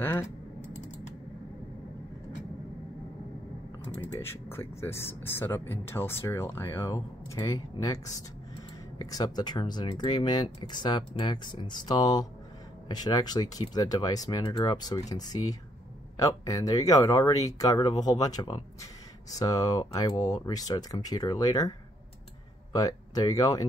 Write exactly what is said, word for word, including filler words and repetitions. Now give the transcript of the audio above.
That. Or maybe I should click this setup Intel Serial I O. Okay, next. Accept the terms and agreement, accept, next, install. I should actually keep the device manager up so we can see. Oh, and there you go. It already got rid of a whole bunch of them. So I will restart the computer later. But there you go.